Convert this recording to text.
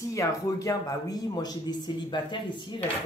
Il y a regain, bah oui, moi j'ai des célibataires ici, ils restent.